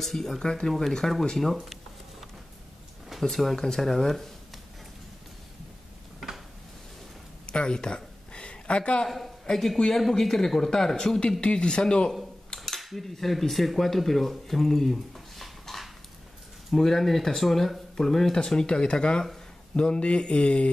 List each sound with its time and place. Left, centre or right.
0.0 s speech: centre
3.1 s speech: centre
7.4 s a sound: centre
9.5 s speech: centre
12.5 s speech: centre; by 20.7 s left